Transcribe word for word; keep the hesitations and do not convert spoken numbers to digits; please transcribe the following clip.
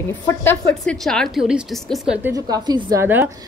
फटाफट से चार थ्योरीज डिस्कस करते हैं जो काफ़ी ज़्यादा।